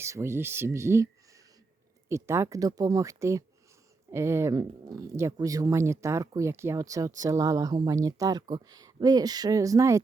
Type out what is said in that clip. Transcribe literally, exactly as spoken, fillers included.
Своїй сім'ї і так допомогти е, якусь гуманітарку, як я оце отсилала гуманітарку. Ви ж е, знаєте,